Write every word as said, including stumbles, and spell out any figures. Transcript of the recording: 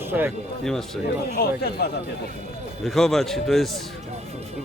Nie ma z czego. Wychować to jest.